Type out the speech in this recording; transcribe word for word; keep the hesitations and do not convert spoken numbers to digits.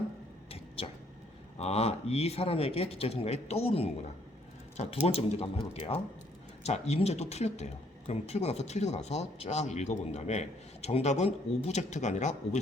that절. 아, 이 사람에게 that절 생각이 떠오르는구나. 자, 두 번째 문제도 한번 해볼게요. 자, 이 문제 또 틀렸대요. 그럼 풀고 나서 틀리고 나서 쫙 읽어본 다음에 정답은 object가 아니라.